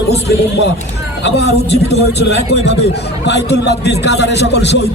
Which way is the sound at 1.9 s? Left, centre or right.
Left.